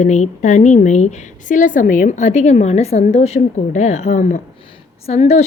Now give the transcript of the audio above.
தனிமை, சில சமயம் அதிகமான சந்தோஷம் கூட. ஆமாம், சந்தோஷம்.